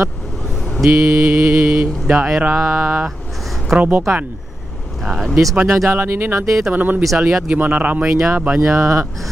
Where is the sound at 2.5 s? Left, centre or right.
Right.